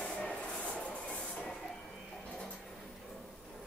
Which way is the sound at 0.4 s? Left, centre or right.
Left.